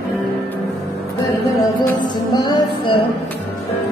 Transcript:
Better than I was to myself.